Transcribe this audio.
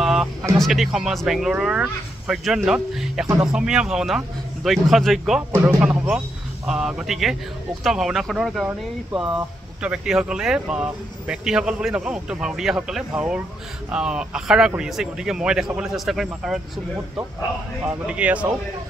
সাংস্কৃতিক সমাজ বেংগলোৰৰ সৌজন্যত এখন অসমীয়া ভাওনা দক্ষ যজ্ঞ প্ৰদৰ্শন হ'ব। গতিকে উক্ত ভাওনাখনৰ কাৰণেই উক্ত ব্যক্তিসকলে, ব্যক্তিসকল বুলি নকওঁ, উক্ত ভাৱৰীয়াসকলে ভাওৰ আখৰা কৰি আছে। গতিকে মই দেখাবলৈ চেষ্টা কৰিম আখৰাৰ কিছু মুহূৰ্ত। গতিকে এয়া চাওক।